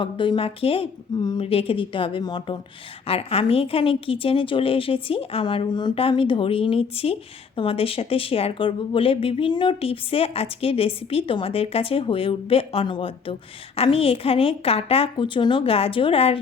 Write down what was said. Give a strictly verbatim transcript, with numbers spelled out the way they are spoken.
দই মাখিয়ে রেখে দিতে হবে মটন। আর আমি এখানে কিচেনে চলে এসেছি, আমার উনুনটা আমি ধরিয়ে নিচ্ছি, তোমাদের সাথে শেয়ার করব বলে। বিভিন্ন টিপসে আজকের রেসিপি তোমাদের কাছে হয়ে উঠবে অনবদ্য। আমি এখানে কাটা কুচনো গাজর আর